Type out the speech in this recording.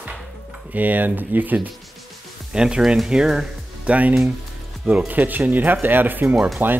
And you could enter in here, dining, little kitchen. You'd have to add a few more appliances.